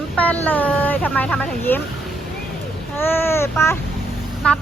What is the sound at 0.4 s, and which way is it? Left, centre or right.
Speech, centre.